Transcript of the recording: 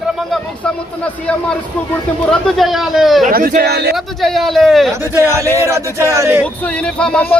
అక్రమంగా బుక్స్ అమ్ముతున్న CMR school గుర్తింపు రద్దు చేయాలి. రద్దు చేయాలి. రద్దు చేయాలి. రద్దు చేయాలి, రద్దు చేయాలి. Books, uniform.